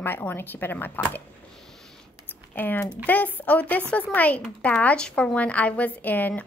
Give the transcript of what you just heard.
My own and keep it in my pocket. And this, oh, this was my badge for when I was in